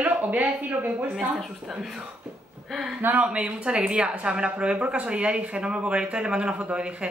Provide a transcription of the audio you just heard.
Os voy a decir lo que cuesta. Me está asustando. No, no, me dio mucha alegría. O sea, me las probé por casualidad y dije, no me puedo creer esto. Y le mandé una foto y dije,